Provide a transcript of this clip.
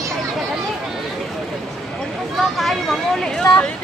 Kay kadali. Kung kaayo mamuli ta.